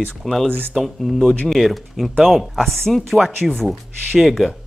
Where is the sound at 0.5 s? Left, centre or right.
Right.